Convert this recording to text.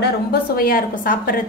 ரொம்ப சுவையாக இருக்கும் சாப்பிட்றது.